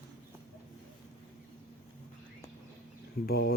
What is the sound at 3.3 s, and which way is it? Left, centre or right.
Speech, left.